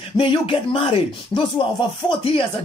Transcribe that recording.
May you get married. Those who are over 40 years.